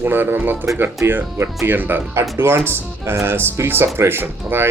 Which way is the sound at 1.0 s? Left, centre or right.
Right.